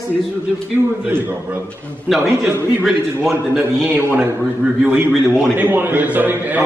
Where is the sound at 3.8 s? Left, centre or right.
Right.